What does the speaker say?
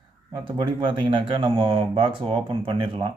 மற்றபடி பார்த்தீங்கன்னாக்கா நம்ம பாக்ஸ் ஓப்பன் பண்ணிடலாம்.